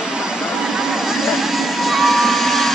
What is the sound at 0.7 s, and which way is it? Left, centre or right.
Vehicle, centre.